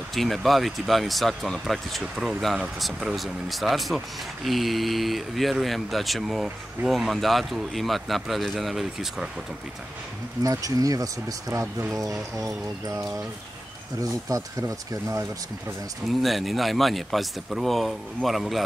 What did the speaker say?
Time baviti, bavim se aktualno praktički od prvog dana od kad sam preuzeo ministarstvo i vjerujem da ćemo u ovom mandatu imati napravljen jedan veliki iskorak po tom pitanju. Znači, nije vas obeshrabrilo rezultat Hrvatske na europskom prvenstvu? Ne, ni najmanje. Pazite, prvo moramo gledati.